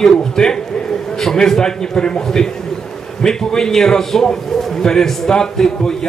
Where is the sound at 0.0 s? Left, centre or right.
Centre.